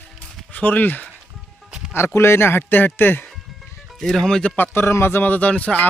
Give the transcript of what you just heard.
শরীর আর কুলাই না, হাঁটতে হাঁটতে এইরকম এই যে পাথরের মাঝে মাঝে যাওয়া নিচ্ছে।